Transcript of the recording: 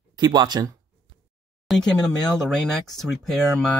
Keep watching. It came in the mail, the RainX, to repair my